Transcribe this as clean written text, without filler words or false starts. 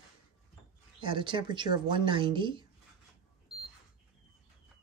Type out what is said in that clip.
at a temperature of 190.